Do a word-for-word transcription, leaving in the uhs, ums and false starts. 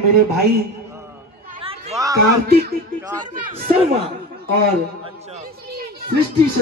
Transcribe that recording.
मेरे भाई कार्तिक शर्मा और सृष्टि।